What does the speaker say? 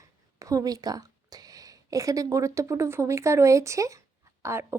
ভূমিকা, এখানে গুরুত্বপূর্ণ ভূমিকা রয়েছে। আর।